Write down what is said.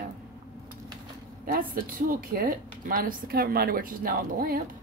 That's the toolkit, minus the coverminder, which is now on the lamp.